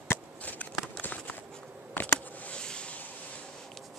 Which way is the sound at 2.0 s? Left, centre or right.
Left.